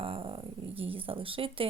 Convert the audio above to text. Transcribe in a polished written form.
її залишити.